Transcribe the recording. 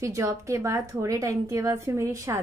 फिर जॉब के बाद थोड़े टाइम के बाद फिर मेरी शादी।